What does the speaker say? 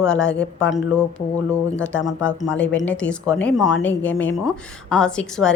అలాగే పండ్లు, పువ్వులు, ఇంకా తమలపాకు మాల ఇవన్నీ తీసుకొని మార్నింగే మేము 6 వరకు.